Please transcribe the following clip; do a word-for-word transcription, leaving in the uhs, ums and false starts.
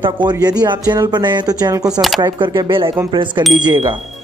तक। और यदि आप चैनल पर नए हैं तो चैनल को सब्सक्राइब करके bell icon press कर लीजिएगा।